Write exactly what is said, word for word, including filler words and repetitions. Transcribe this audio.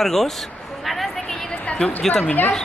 Largos. Con ganas de que llegue esta noche. Yo, yo también, ¿ves?